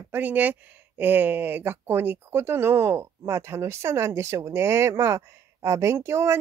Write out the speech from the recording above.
っぱりね、学校に行くことの、まあ、楽しさなんでしょうね。まあ、勉強は